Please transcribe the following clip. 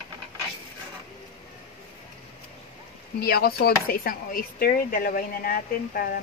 Hindi ako sold sa isang oyster. Dalawahin na natin para